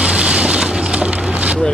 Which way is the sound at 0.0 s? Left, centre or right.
Centre.